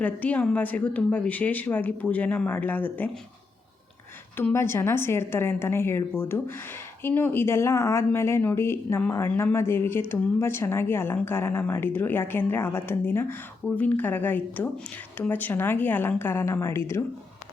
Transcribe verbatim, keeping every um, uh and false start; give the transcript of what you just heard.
ಪ್ರತಿ ಅಮಾವಾಸ್ಯೆಗೂ ತುಂಬ ವಿಶೇಷವಾಗಿ ಪೂಜೆನ ಮಾಡಲಾಗುತ್ತೆ. ತುಂಬ ಜನ ಸೇರ್ತಾರೆ ಅಂತಲೇ ಹೇಳ್ಬೋದು. ಇನ್ನು ಇದೆಲ್ಲ ಆದಮೇಲೆ ನೋಡಿ, ನಮ್ಮ ಅಣ್ಣಮ್ಮ ದೇವಿಗೆ ತುಂಬ ಚೆನ್ನಾಗಿ ಅಲಂಕಾರನ ಮಾಡಿದರು. ಯಾಕೆಂದರೆ ಆವತ್ತಿನ ದಿನ ಹೂವಿನ ಕರಗ ಇತ್ತು, ತುಂಬ ಚೆನ್ನಾಗಿ ಅಲಂಕಾರನ ಮಾಡಿದರು.